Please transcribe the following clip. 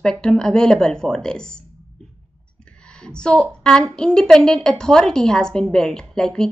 Spectrum available for this. So an independent authority has been built, like we